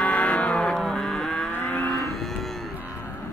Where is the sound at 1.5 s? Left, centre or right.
Left.